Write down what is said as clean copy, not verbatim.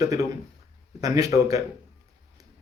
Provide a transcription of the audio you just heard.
ഇഷ്ടത്തിലും തന്നിഷ്ടമൊക്കെ.